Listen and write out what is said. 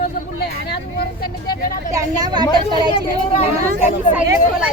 त्यांना वाटप करायची नव्हती ना, त्यांनी साईड.